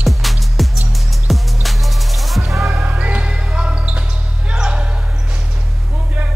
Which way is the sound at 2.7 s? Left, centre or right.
Right.